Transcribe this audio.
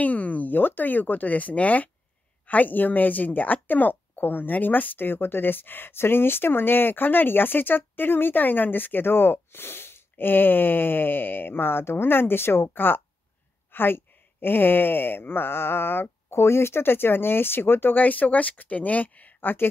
んよということですね。はい、有名人であってもこうなりますということです。それにしてもね、かなり痩せちゃってるみたいなんですけど、まあどうなんでしょうか。はい。まあ、こういう人たちはね、仕事が忙しくてね、明け